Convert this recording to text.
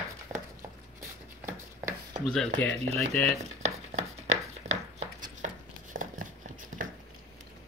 What's up, cat? Do you like that?